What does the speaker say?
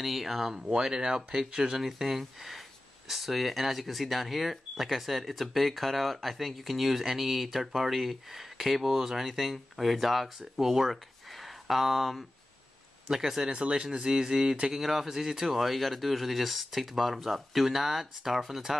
Any whited out pictures or anything. So yeah, and as you can see down here, like I said, it's a big cutout. I think you can use any third-party cables or anything, or your docks will work. Like I said, installation is easy. Taking it off is easy too. All you got to do is really just take the bottoms off. Do not start from the top.